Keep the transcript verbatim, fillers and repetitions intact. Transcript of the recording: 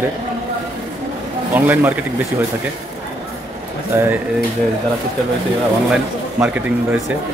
Online marketing বেশি হয়ে থাকে, তাই এই যে যারা সিস্টার রয়েছে এরা অনলাইন মার্কেটিং রয়েছে।